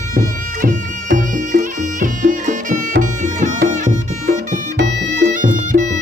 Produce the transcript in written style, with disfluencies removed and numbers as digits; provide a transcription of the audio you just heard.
(no speech)